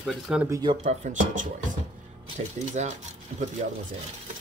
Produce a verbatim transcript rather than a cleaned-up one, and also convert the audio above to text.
But it's gonna be your preference, your choice. Take these out and put the other ones in.